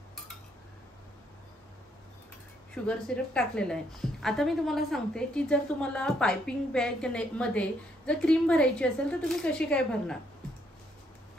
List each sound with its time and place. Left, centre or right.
2.7 s a woman's voice: centre